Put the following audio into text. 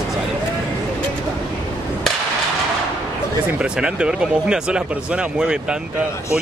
Es impresionante ver cómo una sola persona mueve tanta